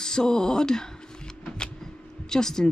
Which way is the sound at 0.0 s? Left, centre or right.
Centre.